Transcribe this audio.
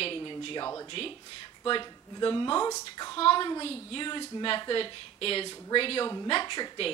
Dating in geology, but the most commonly used method is radiometric dating.